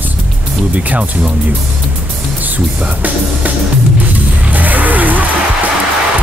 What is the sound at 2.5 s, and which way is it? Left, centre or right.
Speech, right.